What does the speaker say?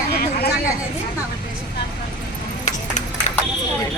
ఉంచాలనేది నా ఉద్దేశం.